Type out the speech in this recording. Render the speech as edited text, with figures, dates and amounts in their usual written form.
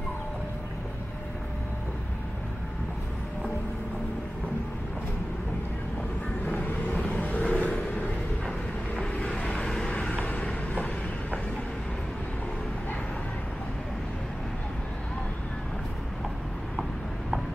(no speech)